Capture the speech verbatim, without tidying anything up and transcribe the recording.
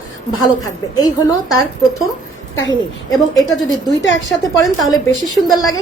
ভালো থাকবে। এই হলো তার প্রথম কাহিনী। এবং এটা যদি দুইটা একসাথে পরেন তাহলে বেশি সুন্দর লাগে।